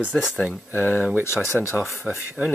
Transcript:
Was this thing, which I sent off only